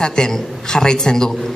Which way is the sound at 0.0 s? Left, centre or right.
Centre.